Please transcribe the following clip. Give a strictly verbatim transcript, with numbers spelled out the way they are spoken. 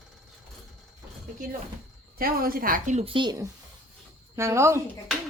ไปกินลูก แจ้งว่าสิถากินลูกซีน นั่งลง กินก็กิน